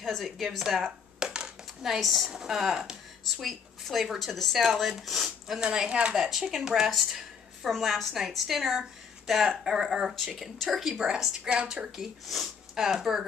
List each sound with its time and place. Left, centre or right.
0.0 s a woman's voice: centre
1.2 s a sound: centre
2.0 s a woman's voice: centre
3.3 s a woman's voice: centre
5.6 s a woman's voice: centre
6.1 s speech: centre
7.1 s a sound: centre
7.7 s a woman's voice: centre
10.1 s a woman's voice: centre
11.4 s speech: centre